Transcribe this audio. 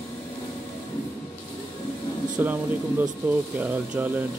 अस्सलाम वालेकुम दोस्तों, क्या हाल चाल है?